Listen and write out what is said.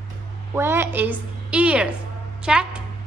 Where is ears? Check.